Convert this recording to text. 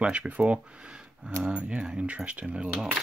Flash before. Yeah, interesting little lot.